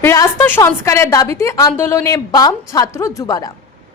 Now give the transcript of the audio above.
রাস্তা সংস্কারের দাবিতে আন্দোলনে বাম ছাত্র যুবারা।